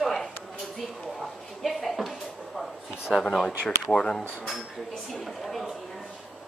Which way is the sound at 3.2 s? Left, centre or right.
Centre.